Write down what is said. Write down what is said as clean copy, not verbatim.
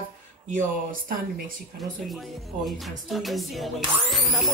Your stand mix, you can also use it, or you can still use your.